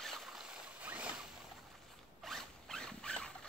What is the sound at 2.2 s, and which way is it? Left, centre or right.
Zipper, centre.